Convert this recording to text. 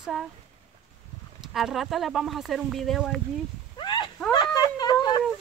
Al rato les vamos a hacer un video allí. ¡Ay, no!